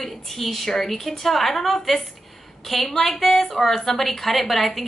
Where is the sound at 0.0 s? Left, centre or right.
Centre.